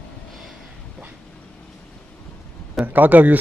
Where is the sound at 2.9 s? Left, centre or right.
Right.